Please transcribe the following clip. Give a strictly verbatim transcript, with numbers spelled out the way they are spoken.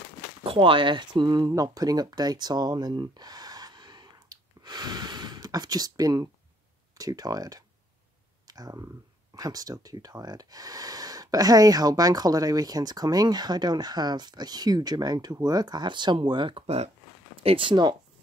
quiet and not putting updates on, and I've just been too tired. Um, I'm still too tired. But hey ho, bank holiday weekend's coming. I don't have a huge amount of work. I have some work, but it's not